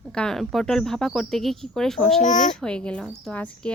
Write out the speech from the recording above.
পটল ভাপা করতে গিয়ে কী করে সর্ষে ইলিশ হয়ে গেল। তো আজকে।